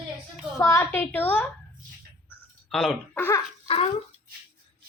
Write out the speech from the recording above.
42. All out.